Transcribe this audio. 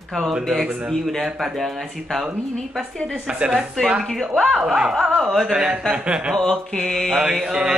Kalau BXB udah pada ngasih tahu nih, ini pasti ada sesuatu yang bikin wow, ternyata oh oke. Oh.